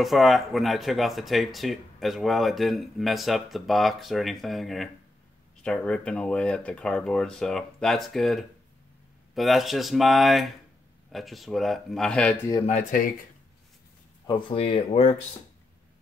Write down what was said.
So far, when I took off the tape too as well, it didn't mess up the box or anything or start ripping away at the cardboard, so that's good. But that's just my idea, my take. Hopefully it works.